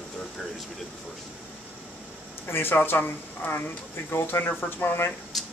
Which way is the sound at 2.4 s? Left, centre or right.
Left.